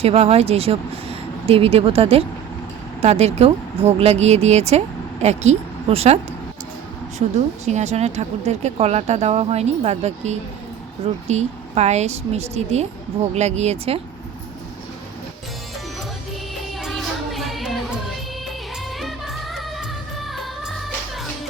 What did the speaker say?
সেবা হয় যেসব দেবী দেবতাদের, তাদেরকেও ভোগ লাগিয়ে দিয়েছে একই প্রসাদ। শুধু সিংহাসনের ঠাকুরদেরকে কলাটা দেওয়া হয়নি, বাদবাকি রুটি, পায়েস, মিষ্টি দিয়ে ভোগ লাগিয়েছে।